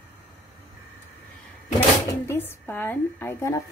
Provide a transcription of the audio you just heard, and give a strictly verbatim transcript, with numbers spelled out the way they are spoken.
Now in this pan, I'm gonna